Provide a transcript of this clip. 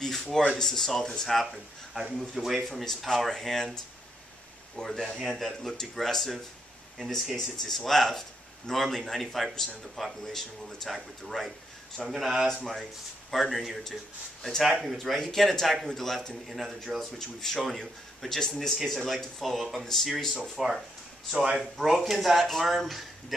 Before this assault has happened, I've moved away from his power hand, or that hand that looked aggressive. In this case, it's his left. Normally, 95% of the population will attack with the right. So I'm going to ask my partner here to attack me with the right. He can attack me with the left in other drills, which we've shown you. But just in this case, I'd like to follow up on the series so far. So I've broken that arm.